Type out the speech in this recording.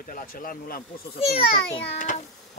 Uite, la celan nu l-am pus, o să punem carton.